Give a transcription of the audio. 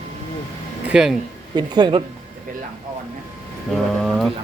เครื่องเป็นเครื่องรถ จะเป็นหลังอ่อนนะ อ๋อ